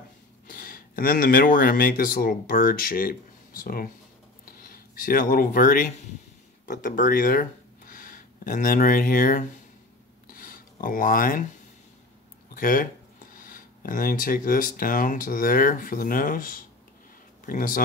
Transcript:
And then in the middle, we're going to make this little bird shape. So, see that little birdie? Put the birdie there. And then right here, a line. Okay. And then you take this down to there for the nose. Bring this up.